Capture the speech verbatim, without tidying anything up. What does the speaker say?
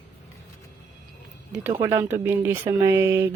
Dito ko lang to binili sa may